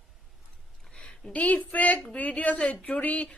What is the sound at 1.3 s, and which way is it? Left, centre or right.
Speech, left.